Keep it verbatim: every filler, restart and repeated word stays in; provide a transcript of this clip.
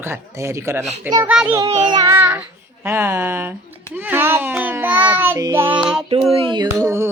तयारी करायला लागते लवकर लवकर. हा, to you.